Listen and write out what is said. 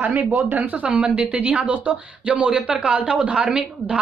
बौद्ध धर्म से संबंधित थे। जी हाँ दोस्तों, जो मौर्योत्तर काल था वो धार्मिक